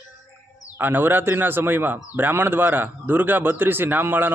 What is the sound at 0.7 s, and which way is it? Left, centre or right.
Speech, right.